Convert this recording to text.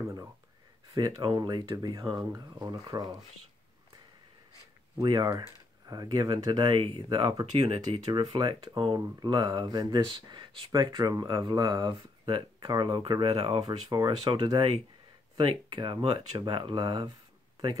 Criminal, fit only to be hung on a cross. We are given today the opportunity to reflect on love and this spectrum of love that Carlo Carretta offers for us. So today, think much about love. Think